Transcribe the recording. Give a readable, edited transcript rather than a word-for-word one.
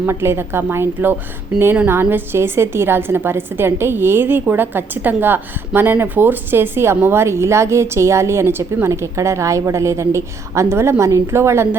నమ్మట్లేదక్క, మా ఇంట్లో నేను నాన్ వెజ్ చేసే తీరాల్సిన పరిస్థితి అంటే ఏది కూడా ఖచ్చితంగా మనల్ని ఫోర్స్ చేసి అమ్మవారు ఇలాగే చేయాలి అని చెప్పి మనకి ఎక్కడా రాయబడలేదండి. అందువల్ల మన ఇంట్లో వాళ్ళందరూ.